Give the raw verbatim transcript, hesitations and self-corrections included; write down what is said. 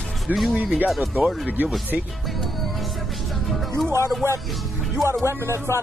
Do you even got the authority to give a ticket? You are the weapon. You are the weapon that's trying.